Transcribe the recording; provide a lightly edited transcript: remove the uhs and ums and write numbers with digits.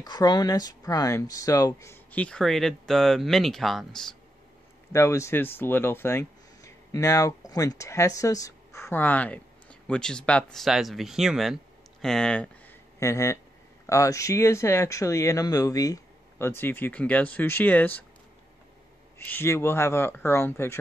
Cronus Prime, so he created the Minicons. That was his little thing. Now, Quintessus Prime, which is about the size of a human. Hint, hint. She is actually in a movie. Let's see if you can guess who she is. She will have her own picture.